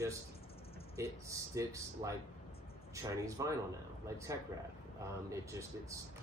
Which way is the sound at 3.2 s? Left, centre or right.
Centre.